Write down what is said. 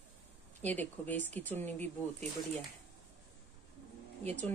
ये देखो भाई, इसकी चुन्नी भी बहुत ही बढ़िया है। ये चुन्नी।